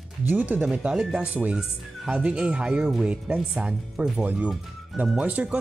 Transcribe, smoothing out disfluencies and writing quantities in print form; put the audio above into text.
Due to the metallic dust waste having a higher weight than sand per volume, the moisture